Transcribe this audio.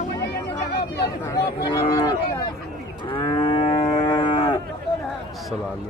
الصلاة على النبي.